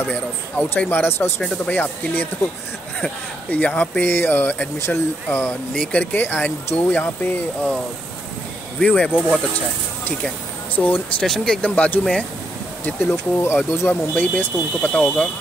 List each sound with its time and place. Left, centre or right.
0.6 s speech: left
1.4 s speech: left
3.4 s speech: left
4.7 s speech: left
5.8 s speech: centre
8.7 s speech: centre
10.8 s speech: left
11.2 s speech: centre
12.8 s speech: left
13.7 s speech: left